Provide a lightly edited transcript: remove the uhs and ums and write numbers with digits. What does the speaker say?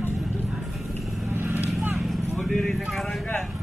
Mau diri sekarang kah?